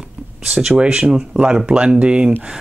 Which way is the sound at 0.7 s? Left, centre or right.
Right.